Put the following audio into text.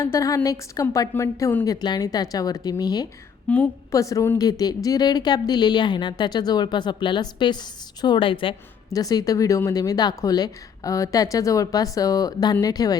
नंतर हा next compartment ठेवून घेतला आणि त्याच्यावरती मी हे मूग पसरवून घेते. जी रेड कॅप दिलेली आहे ना त्याच्या जवळपास आपल्याला स्पेस सोडायचा आहे, जसं इथं व्हिडिओमध्ये मी दाखवलं आहे, त्याच्या जवळपास धान्य ठेवायचं.